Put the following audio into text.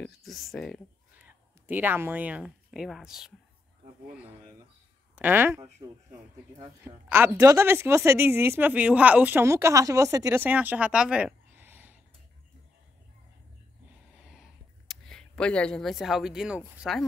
Deus do céu. Tirar amanhã, eu acho. Tá boa não, ela. Hã? Rachou o chão, tem que rachar. Ah, toda vez que você diz isso, meu filho, o chão nunca racha, você tira sem rachar, já tá velho. Pois é, gente, vou encerrar o vídeo de novo. Sai.